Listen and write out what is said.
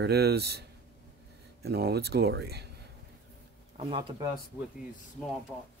There it is in all its glory. I'm not the best with these small